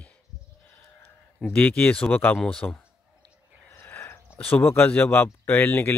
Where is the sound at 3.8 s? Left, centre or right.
Left.